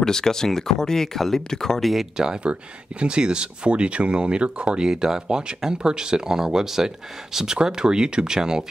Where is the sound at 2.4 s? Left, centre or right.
Right.